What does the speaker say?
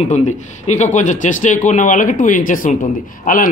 ఉంటుంది. ఇంకా కొంచెం చెస్ట్ ఎక్కువ ఉన్న వాళ్ళకి 2 ఇంచెస్ ఉంటుంది. అలా.